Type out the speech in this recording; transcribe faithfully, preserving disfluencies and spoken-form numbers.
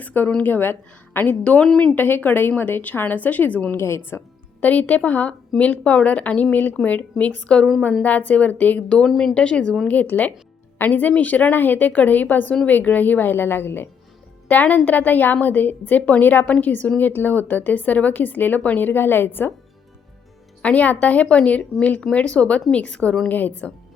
करून घेऊयात आणि दोन मिनटं हे कढईमध्ये छान असं शिजवून घ्यायचं. तर इथे पहा, मिल्क पावडर आणि milkmaid mix करून मंद आचेवरती एक दोन मिनटं शिजवून घेतलं आहे आणि जे मिश्रण आहे ते कढईपासून वेगळंही व्हायला लागलं आहे. त्यानंतर आता यामध्ये जे पनीर आपण खिसून घेतलं होतं ते सर्व खिसलेलं पनीर घालायचं आणि आता हे पनीर मिल्कमेडसोबत मिक्स करून घ्यायचं.